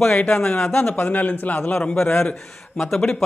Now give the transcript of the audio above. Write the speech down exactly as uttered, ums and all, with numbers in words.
ஹைட்டாக இருந்தாங்கன்னா தான் அந்த பதினாலு இன்ச்லாம், அதெல்லாம் ரொம்ப ரேர். மற்றபடி.